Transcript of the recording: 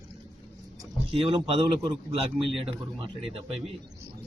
కేవలం పదవుల కొరకు బ్లాక్మెయిల్ చేయడం కొరకు మాట్లాడే తప్ప ఇవి.